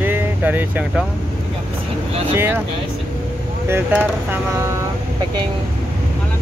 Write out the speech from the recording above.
Dari Jiangdong, seal, filter sama packing.